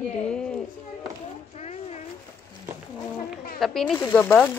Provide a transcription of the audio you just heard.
Dek. Oh, tapi ini juga bagus.